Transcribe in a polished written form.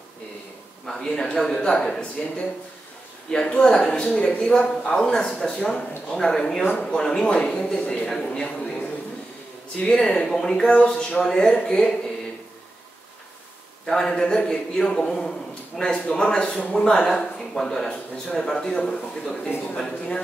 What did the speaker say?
Más bien a Claudio Tac, el presidente, y a toda la comisión directiva a una citación, a una reunión con los mismos dirigentes de la comunidad judía. Si bien en el comunicado se llegó a leer que daban a entender que dieron como tomaron una decisión muy mala en cuanto a la suspensión del partido por el conflicto que tienen con Palestina.